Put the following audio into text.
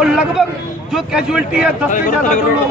लगभग जो कैजुअलिटी है 10 से ज़्यादा जो लोग।